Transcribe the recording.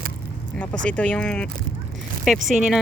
Tapos ito yung Pepsi ni.